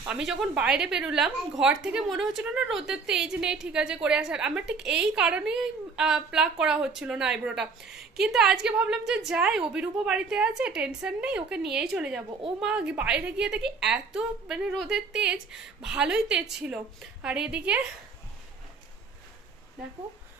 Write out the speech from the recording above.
আমি যখন বাইরে বেরোলাম ঘর থেকে মনে হচ্ছিল না রোদের তেজ নেই, ঠিক আছে করে আসার। আমার ঠিক এই কারণেই প্লাক করা হচ্ছিল না আইব্রোটা। কিন্তু আজকে ভাবলাম যে যাই, অভিরূপও বাড়িতে আছে, টেনশন নেই, ওকে নিয়েই চলে যাব। ও মা, বাইরে গিয়ে দেখি এত মানে রোদের তেজ, ভালোই তেজ ছিল। আর এদিকে দেখো।